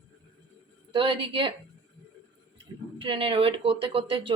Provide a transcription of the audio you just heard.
তো এদিকে ট্রেনের ওয়েট করতে করতে।